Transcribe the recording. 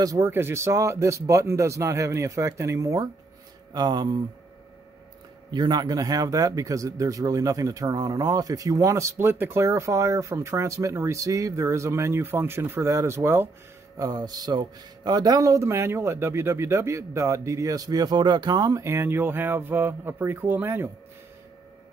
Does work. As you saw, this button does not have any effect anymore. You're not going to have that because there's really nothing to turn on and off. If you want to split the clarifier from transmit and receive, there is a menu function for that as well. So download the manual at www.ddsvfo.com and you'll have a pretty cool manual.